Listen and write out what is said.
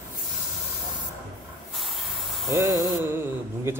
Munge.